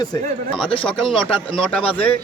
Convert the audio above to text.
আমাদের সকাল 9টা বাজে।